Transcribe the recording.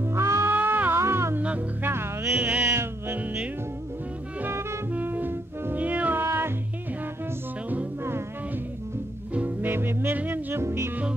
On the crowded avenue, you are here, so am I. Maybe millions of people.